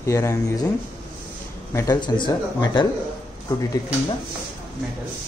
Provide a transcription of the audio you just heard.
Here I am using metal sensor, metal to detecting the metal.